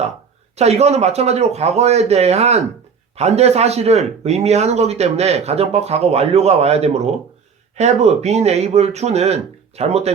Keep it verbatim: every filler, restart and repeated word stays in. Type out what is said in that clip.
자, 이거는 마찬가지로 과거에 대한 반대 사실을 의미하는 거기 때문에 가정법 과거 완료가 와야 되므로 have been able to는 잘못된.